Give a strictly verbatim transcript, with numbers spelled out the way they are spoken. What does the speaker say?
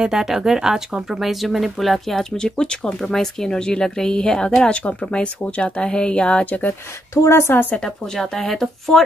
That अगर आज compromise, जो मैंने बोला कि आज मुझे कुछ कॉम्प्रोमाइज़ की एनर्जी लग रही है, अगर आज कॉम्प्रोमाइज़ हो जाता है या आज अगर थोड़ा सा सेटअप हो जाता है तो फॉर।